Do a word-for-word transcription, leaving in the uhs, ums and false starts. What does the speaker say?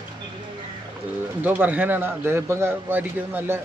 എന്തോ പറയാനാണ്, അദ്ദേഹം ഇപ്പം ഭരിക്കുന്നത് നല്ല.